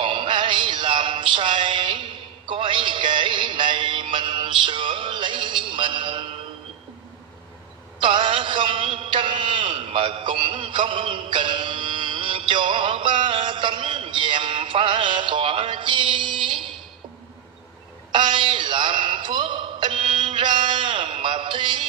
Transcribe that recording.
Còn ai làm sai, coi kệ này mình sửa lấy mình. Ta không tranh mà cũng không kình, cho ba tánh dèm pha thỏa chí. Ai làm phước in ra mà thí.